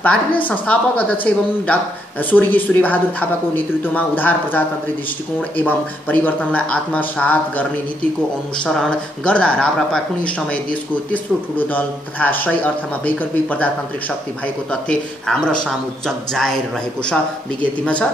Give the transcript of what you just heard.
पार्टीले संस्थापक अध्यक्ष एवं स्वर्गीय सूर्यबहादुर थापाको नेतृत्वमा उदार प्रजातान्त्रिक दृष्टिकोण एवं परिवर्तनलाई आत्मसात गर्ने नीतिको अनुसरण गर्दा राप्रपा कुनै समय देशको तेस्रो ठूलो दल तथा सही अर्थमा वैकल्पिक प्रजातान्त्रिक शक्ति भएको तथ्य हाम्रो सामु जगजाहेर रहेको छ। विज्ञप्तिमा छ।